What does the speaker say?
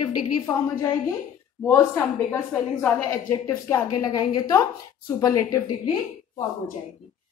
Degree form हो जाएगी। Most हम बिगर स्पेलिंग्स वाले एडजेक्टिव्स के आगे लगाएंगे तो superlative degree form हो जाएगी।